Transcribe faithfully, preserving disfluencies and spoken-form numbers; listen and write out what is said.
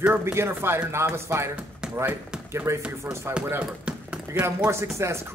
If you're a beginner fighter, novice fighter, all right, get ready for your first fight, whatever. You're gonna have more success.